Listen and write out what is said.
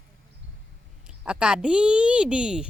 อากาศดีดี